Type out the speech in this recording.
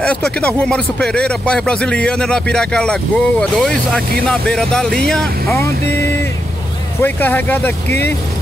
Estou aqui na rua Maurício Pereira, bairro Brasiliana, Arapiraca, Lagoa 2, aqui na beira da linha, onde foi carregada aqui.